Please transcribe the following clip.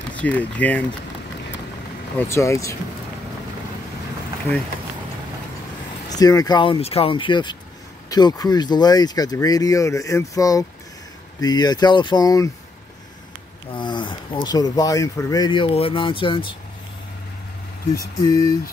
You see the jammed both sides. Okay. Steering column is column shift, tilt, cruise, delay. It's got the radio, the info, the telephone, also the volume for the radio, all that nonsense. This is